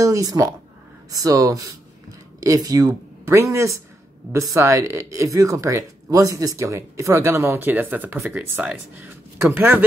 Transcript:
Small. So if you bring this beside, if you compare it, 1/16 scale, okay, for a Gundam model kit, that's a perfect great size. Compare